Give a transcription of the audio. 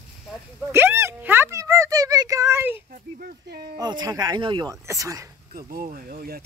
Happy birthday. Get it? Happy birthday, big guy. Happy birthday. Oh, Tonka, I know you want this one. Good boy. Oh, yeah.